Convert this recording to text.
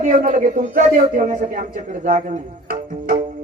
देव न लगे, तुमचा देव ठेवण्यासाठी आमच्याकडे जागा नाही.